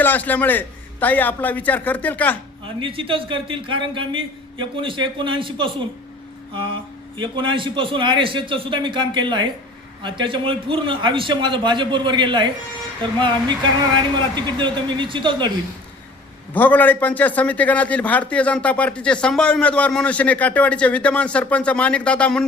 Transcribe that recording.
असल्यामुळे ताई आपला विचार करतील का? निश्चितच करतील, कारण का मी 1979पासून RSSचं सुद्धा मी काम केलेलं आहे. त्याच्यामुळे पूर्ण आयुष्य माझं भाजपबरोबर गेलं आहे. तर मग मी करणार आणि मला तिकीट दिलं तर मी निश्चितच लढवील. भोगलवाडी पंचायत समिती गणातील भारतीय जनता पार्टीचे संभाव्य उमेदवार म्हणून शनी काटेवाडीचे विद्यमान सरपंच माणिकदादा मुंडे.